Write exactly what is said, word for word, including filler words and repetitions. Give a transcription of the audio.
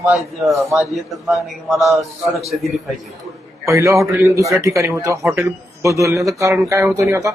माझी माझी एकच मागणी की मला सुरक्षा दिली पाहिजे. पहिलं हॉटेल दुसऱ्या ठिकाणी होतं. हॉटेल बदलण्याचं कारण काय होतं आणि आता?